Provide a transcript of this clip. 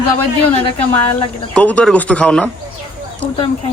জবাই দিও না, এটাকে মায়া লাগে। কবুতরের গোস্ত খাও না? কবুতর আমি খাই।